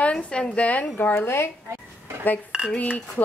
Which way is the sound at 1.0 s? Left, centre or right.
Left.